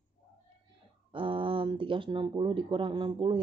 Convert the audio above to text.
360 dikurang 60.